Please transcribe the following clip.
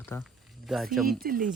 ഇതാ.